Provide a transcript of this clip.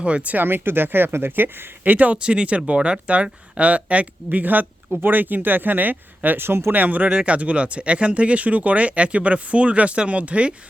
হয়েছে। আমি একটু দেখাই আপনাদেরকে। এটা হচ্ছে নিচের বর্ডার, তার এক বিঘাত উপরে কিন্তু এখানে সম্পূর্ণ এমব্রয়ডারির কাজগুলো আছে। এখান থেকে শুরু করে একেবারে ফুল ড্রেসটার মধ্যেই।